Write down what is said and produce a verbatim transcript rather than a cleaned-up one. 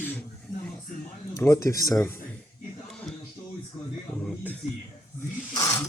От і все. От.